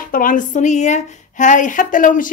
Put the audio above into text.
طبعا الصينية هاي حتى لو مش.